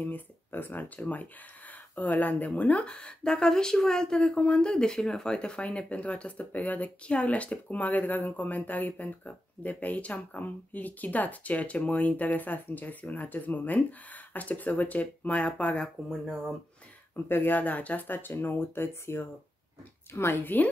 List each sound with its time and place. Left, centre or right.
0.0 s speech: left
0.8 s speech: left
2.8 s speech: left
17.3 s speech: left
18.0 s speech: left
20.4 s speech: left